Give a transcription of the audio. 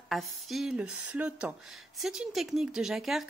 À fil flottant. C'est une technique de jacquard.